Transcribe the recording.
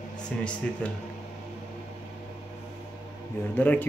Смеситель. Bu yerda.